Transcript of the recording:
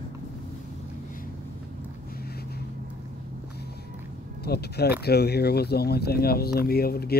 Thought the Petco here was the only thing I was going to be able to get.